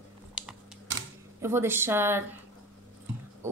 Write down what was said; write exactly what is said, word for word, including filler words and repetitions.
Eu vou deixar.